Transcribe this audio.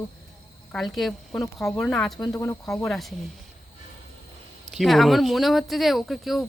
কালকে কোনো খবর না, আজ পর্যন্ত কোনো খবর আসেনি। হ্যাঁ, কি মনে আমার মনে হচ্ছে যে ওকে কেউ।